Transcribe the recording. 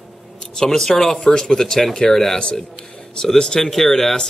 So I'm going to start off first with a 10 carat acid. So this 10 carat acid